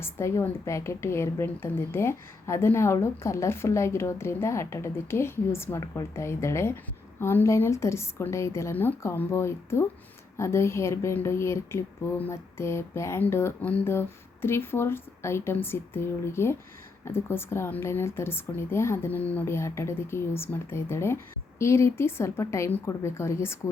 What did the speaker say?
ಹೊಸದಾಗಿ ಒಂದು packet hair band ತಂದಿದ್ದೆ. ಅದನ್ನು ಅವಳು ಕಲರ್ಫುಲ್ಲಾಗಿರೋದ್ರಿಂದ ಆಟ ಆಡೋದಕ್ಕೆ ಯೂಸ್ ಮಾಡ್ಕೊಳ್ತಾ ಇದ್ದಾಳೆ. ಆನ್ಲೈನಲ್ಲಿ ತರಿಸ್ಕೊಂಡೆ, ಇದೆಲ್ಲನೂ ಕಾಂಬೋ ಇತ್ತು. ಅದು ಹೇರ್ ಬ್ಯಾಂಡು, ಹೇರ್ ಕ್ಲಿಪ್ಪು ಮತ್ತು ಬ್ಯಾಂಡು, ಒಂದು 3-4 ಐಟಮ್ಸ್ ಇತ್ತು ಇವಳಿಗೆ. ಅದಕ್ಕೋಸ್ಕರ ಆನ್ಲೈನಲ್ಲಿ ತರಿಸ್ಕೊಂಡಿದ್ದೆ. ಅದನ್ನು ನೋಡಿ ಆಟ ಆಡೋದಕ್ಕೆ ಯೂಸ್ ಮಾಡ್ತಾ ಇದ್ದಾಳೆ. ಈ ರೀತಿ ಸ್ವಲ್ಪ ಟೈಮ್ ಕೊಡಬೇಕು ಅವರಿಗೆ ಸ್ಕೂಲ್.